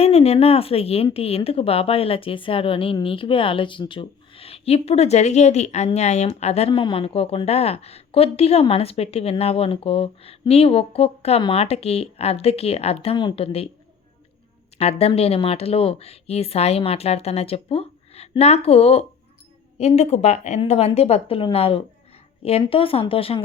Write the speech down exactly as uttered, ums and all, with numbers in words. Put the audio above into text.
నిర్ణయం అసలు ఏంటి, ఎందుకు బాబా ఇలా చేశాడు అని నీకువే ఆలోచించు. ఇప్పుడు జరిగేది అన్యాయం, అధర్మం అనుకోకుండా కొద్దిగా మనసు పెట్టి విన్నావు అనుకో, నీ ఒక్కొక్క మాటకి అర్ధకి అర్థం ఉంటుంది. అర్థం లేని మాటలు ఈ సాయి మాట్లాడుతానా చెప్పు. నాకు ఎందుకు బ ఎంతమంది భక్తులున్నారు, ఎంతో సంతోషంగా.